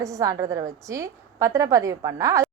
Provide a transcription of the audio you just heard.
சான்றிதழை வச்சு பத்திரப்பதிவு பண்ணால்.